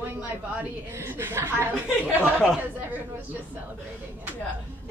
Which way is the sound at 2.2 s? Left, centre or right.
Centre.